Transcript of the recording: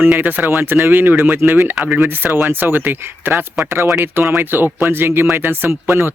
पुन्हा एकदा सर्वांचं नवीन व्हिडिओमध्ये, नवीन अपडेटमध्ये सर्वांचं स्वागत आहे. तर आज पठारवाडीत तुम्हाला माहिती ओपन जंगी मैदान संपन्न होत.